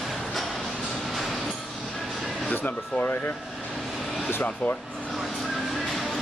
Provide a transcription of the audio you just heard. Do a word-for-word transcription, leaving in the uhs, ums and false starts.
This number four right here? This round four?